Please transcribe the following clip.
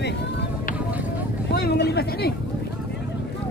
Uy, mga libas ini.